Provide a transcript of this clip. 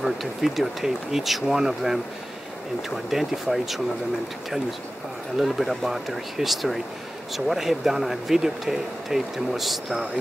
To videotape each one of them and to identify each one of them and to tell you a little bit about their history. So what I have done, I videotaped the most